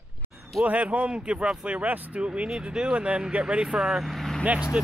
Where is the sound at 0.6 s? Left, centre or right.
Right.